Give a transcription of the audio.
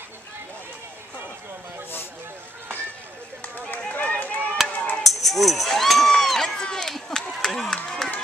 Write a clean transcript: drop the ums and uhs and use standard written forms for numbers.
Ooh. That's the game.